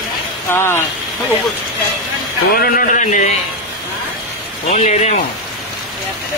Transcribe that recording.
Phone ఉండి ఉంటుందండి, phone లేదేమో.